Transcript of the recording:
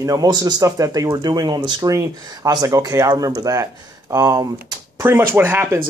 Most of the stuff that they were doing on the screen, I was like, okay, I remember that. Pretty much what happens